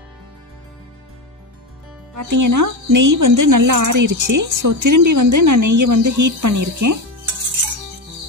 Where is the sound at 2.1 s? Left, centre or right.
Right.